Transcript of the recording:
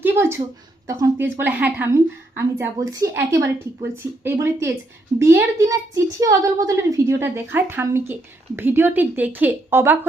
কি বলছো? তখন তেজ বলে, হ্যাঁ ঠাম্মি, আমি যা বলছি একেবারে ঠিক বলছি। এই বলে তেজ বিয়ের দিনে চিঠি অদল বদলের ভিডিওটা দেখায় ঠাম্মিকে। ভিডিওটি দেখে অবাক।